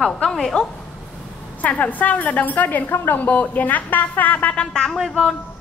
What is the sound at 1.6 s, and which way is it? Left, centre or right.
A woman's voice, left.